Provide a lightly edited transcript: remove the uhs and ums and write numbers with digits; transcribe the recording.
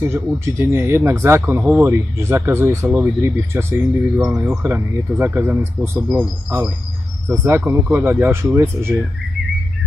Že určite nie. Jednak zákon hovorí, že zakazuje sa loviť ryby v čase individuálnej ochrany. Je to zakázaný spôsob lovu. Ale zákon ukladá ďalšiu vec, že